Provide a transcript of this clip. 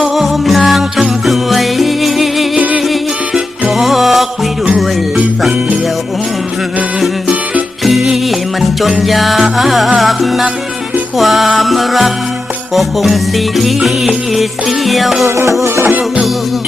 มนางช่างสวย ขอคุยด้วยสักเดียว พี่มันจนยากนัก ความรักก็คงสีเสียว